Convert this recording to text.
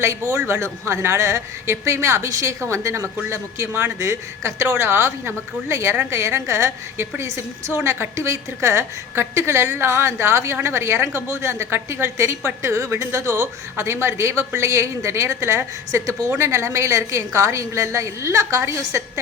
போல் வலும். அதனால எப்பயுமே அபிஷேகம் வந்து நமக்குள்ள முக்கியமானது. கர்த்தரோட ஆவி நமக்குள்ள இறங்க இறங்க எப்படி சிம்சோனை கட்டி வைத்திருக்க கட்டுகள் எல்லாம் அந்த ஆவியானவர் இறங்கும் போது அந்த கட்டிகள் தெரிப்பட்டு விழுந்ததோ, அதே மாதிரி தேவ பிள்ளையே இந்த நேரத்தில் செத்து போன நிலைமையில இருக்க என் காரியங்கள் எல்லாம் எல்லா காரியம் செத்த.